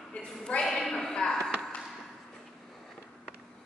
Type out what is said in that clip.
It's right in her path.